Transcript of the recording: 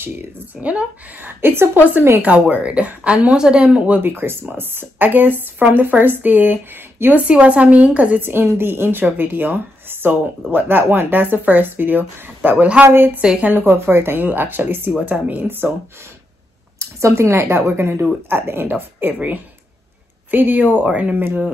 You know, it's supposed to make a word, and most of them will be Christmas. I guess from the first day you'll see what I mean, because it's in the intro video. So what that one, that's the first video that will have it, so you can look up for it and you'll actually see what I mean. So something like that we're gonna do at the end of every video or in the middle.